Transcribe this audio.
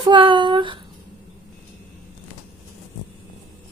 Revoir.